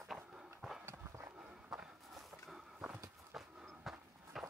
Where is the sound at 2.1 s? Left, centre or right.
Centre.